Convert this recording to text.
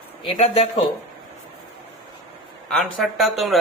এটা দেখো, আনসারটা তোমরা।